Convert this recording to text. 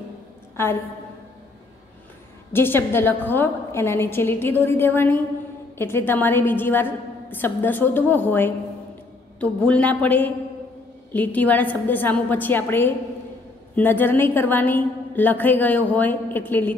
આ જે શબ્દ લખો એના નીચે લીટી દોરી દેવાની, એટલે તમારે બીજી વાર શબ્દ શોધવો હોય તો ભૂલ ના પડે. લીટીવાળા શબ્દ સામું પછી આપણે નજર નહીં કરવાની, લખાઈ ગયો હોય એટલે.